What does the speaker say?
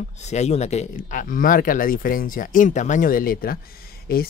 Si hay una que marca la diferencia en tamaño de letra, es